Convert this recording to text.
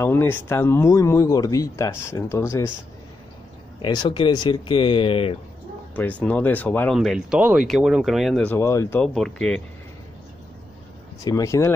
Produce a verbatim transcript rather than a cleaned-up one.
Aún están muy muy gorditas. Entonces eso quiere decir que pues no desovaron del todo, y qué bueno que no hayan desovado del todo, porque se imagina la